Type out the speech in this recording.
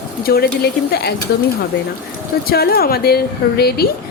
জোরে দিলে কিন্তু একদমই হবে না। তো চলো আমাদের রেডি।